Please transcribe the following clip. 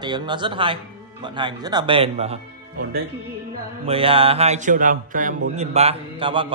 Tiếng nó rất hay, vận hành rất là bền và ổn định. 12 triệu đồng cho em 4.300. Các bác.